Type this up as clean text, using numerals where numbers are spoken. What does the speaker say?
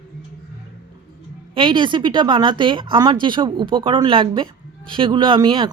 এই রেসিপিটা বানাতে আমার যেসব উপকরণ লাগবে সেগুলো আমি।